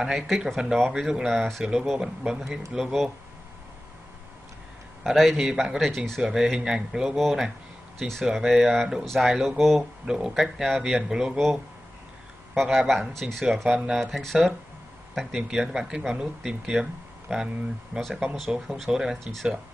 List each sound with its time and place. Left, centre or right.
0.0 s speech: centre
5.0 s speech: centre
10.0 s speech: centre
11.3 s speech: centre
18.9 s speech: centre